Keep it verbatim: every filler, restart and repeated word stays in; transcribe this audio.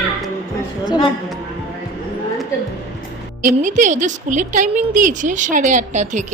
এমনিতে ওদের স্কুলের টাইমিং দিয়েছে সাড়ে আটটা থেকে।